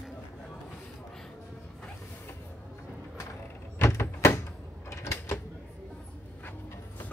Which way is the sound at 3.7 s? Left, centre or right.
Left.